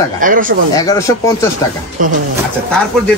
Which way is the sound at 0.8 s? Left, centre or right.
Centre.